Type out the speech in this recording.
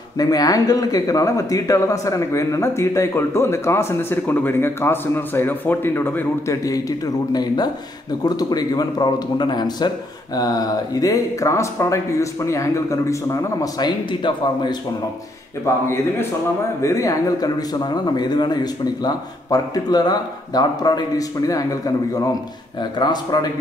நம்ம ஆங்கிள்னு கேட்கறனால நம்ம தீட்டால தான் சார் எனக்கு வேணும்னா theta equal to அந்த காசு இந்த சைடு கொண்டு போயிடுங்க. காசு இன்னொரு side 14 by root 38 to root 9 தான் இந்த கொடுத்துக்கூடிய கிவன் ப்ராப்ளத்துக்கு உண்டான ஆன்சர். இதே cross product use பண்ணி ஆங்கிள் கண்டுபிடிக்க சொன்னாங்கன்னா நம்ம sine theta formula use பண்ணணும். இப்போ அவங்க எதுவுமே சொல்லாமல் வெறும் ஆங்கிள் கண்டுபிடிக்க சொன்னாங்கன்னா நம்ம எது வேணால் யூஸ் பண்ணிக்கலாம். பர்டிகுலராக dot product use பண்ணி தான் ஆங்கிள் கண்டுபிடிக்கணும். Cross product.